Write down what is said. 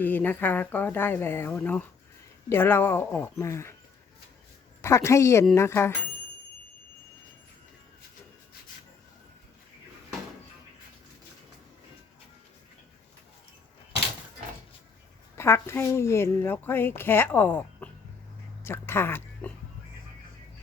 นะคะก็ได้แล้วเนาะ เดี๋ยวเราเอาออกมา พักให้เย็นนะคะ พักให้เย็นแล้วค่อยแคะออก จากถาด